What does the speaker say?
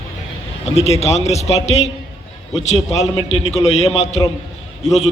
అందుకే కాంగ్రెస్ పార్టీ వచ్చే పార్లమెంట్ ఎన్నికల్లో ఏమాత్రం ఈరోజు.